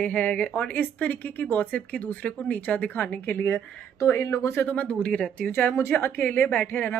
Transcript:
है और इस तरीके की गॉसिप की दूसरे को नीचा दिखाने के लिए, तो इन लोगों से तो मैं दूर ही रहती हूँ। चाहे मुझे अकेले बैठे रहना।